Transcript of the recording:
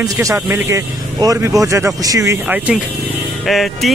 के साथ मिल के और भी बहुत ज़्यादा खुशी हुई। I think 3।